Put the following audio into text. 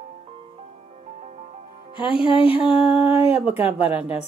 Hai hai hai, apa khabar anda?